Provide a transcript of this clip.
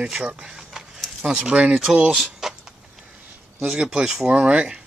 New truck. Found some brand new tools. That's a good place for them, right?